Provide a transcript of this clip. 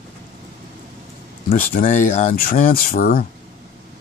Missed an A on transfer.